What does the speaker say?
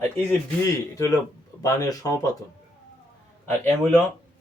আর এই যে বি, এটা হলো বার্নিয়ার সমাপাতন, আর এম হইলো।